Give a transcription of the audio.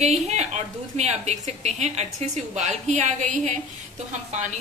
गई है और दूध में आप देख सकते हैं अच्छे से उबाल भी आ गई है। तो हम पानी